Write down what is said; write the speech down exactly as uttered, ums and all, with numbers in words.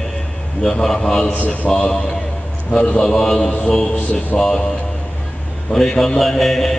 जो हर हाल से पाक, हर ज़वाल ज़ौफ़ से पाक, और एक अल्लाह है।